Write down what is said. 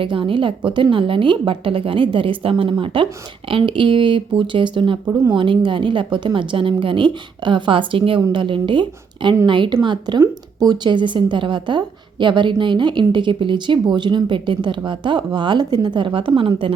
కానీ లేకపోతే నల్లని బట్టలు కానీ ధరిస్తామన్నమాట. అండ్ ఈ పూజ చేస్తున్నప్పుడు మార్నింగ్ కానీ లేకపోతే మధ్యాహ్నం కానీ ఫాస్టింగే ఉండాలండి. అండ్ నైట్ మాత్రం పూజ చేసేసిన తర్వాత ఎవరినైనా ఇంటికి పిలిచి భోజనం పెట్టిన తర్వాత వాళ్ళు తిన్న తర్వాత మనం తినాలి.